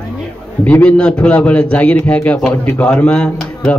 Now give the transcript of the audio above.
विभिन्न ठुला बडा जागिर खाएका घरमा र।